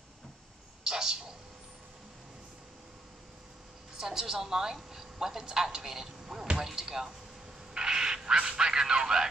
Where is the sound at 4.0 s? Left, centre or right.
Centre.